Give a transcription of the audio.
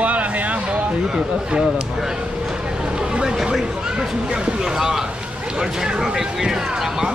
1.22了。